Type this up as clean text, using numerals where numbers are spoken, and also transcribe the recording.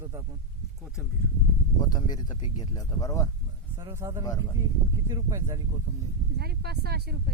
होतं आपण? कोथिंबीर. कोथिंबीरीचं पीक घेतलं होतं, बरोबर? सर्वसाधारण किती किती रुपयात झाली कोथिंबीर? झाली 500-600 रुपये.